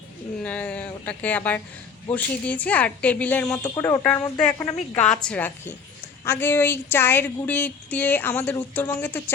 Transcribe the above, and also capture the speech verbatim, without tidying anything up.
ওটাকে আবার বসিয়ে দিয়েছি। আর টেবিলের মতো করে ওটার মধ্যে এখন আমি গাছ রাখি। আগে ওই চায়ের গুঁড়ি দিয়ে, আমাদের উত্তরবঙ্গে তো।